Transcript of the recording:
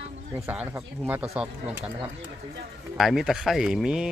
เวียงสานะครับ ผู้มาตรวจสอบร่วมกันนะครับ หลายมีตะไคร่ มี